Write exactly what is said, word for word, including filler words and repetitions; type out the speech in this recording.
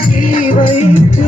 నీ వైపు.